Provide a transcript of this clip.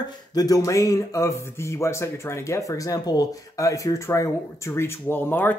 The domain of the website you're trying to get. For example, if you're trying to reach Walmart,